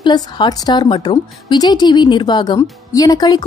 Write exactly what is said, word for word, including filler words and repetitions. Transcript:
Plus Hotstar மற்றும் Vijay TV நிர்வாகம் எனக்களிக்கும்.